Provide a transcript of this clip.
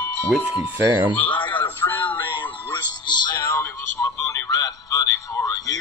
Whiskey Sam. Well, I got a friend named Whiskey Sam. He was my boonie rat buddy for a year.